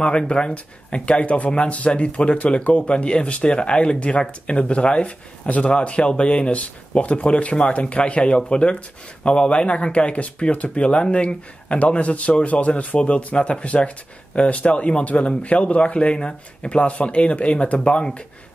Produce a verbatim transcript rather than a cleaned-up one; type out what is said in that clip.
Markt brengt en kijkt of er mensen zijn die het product willen kopen en die investeren eigenlijk direct in het bedrijf. En zodra het geld bijeen is, wordt het product gemaakt en krijg jij jouw product. Maar waar wij naar gaan kijken is peer-to-peer lending. En dan is het zo, zoals in het voorbeeld net heb gezegd, uh, stel iemand wil een geldbedrag lenen, in plaats van één op één met de bank.